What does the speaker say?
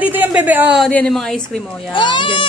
Dito yung bebe, oh. Diyan yung mga ice cream, oh. Yan, dyan.